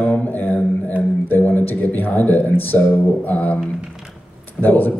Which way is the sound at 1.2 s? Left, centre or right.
Left.